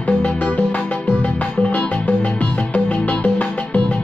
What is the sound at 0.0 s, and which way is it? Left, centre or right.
Music, left.